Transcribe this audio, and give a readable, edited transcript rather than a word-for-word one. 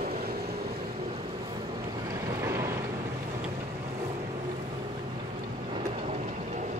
(no speech)